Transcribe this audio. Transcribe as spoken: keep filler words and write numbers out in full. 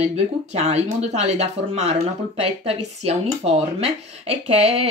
Due cucchiai, in modo tale da formare una polpetta che sia uniforme e che